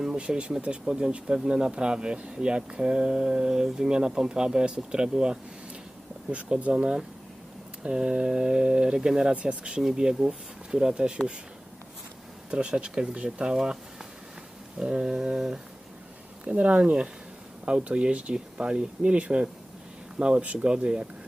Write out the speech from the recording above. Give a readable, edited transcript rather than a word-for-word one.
Musieliśmy też podjąć pewne naprawy, jak wymiana pompy ABS-u, która była uszkodzona, regeneracja skrzyni biegów, która też już troszeczkę zgrzytała. Generalnie auto jeździ, pali. Mieliśmy małe przygody, jak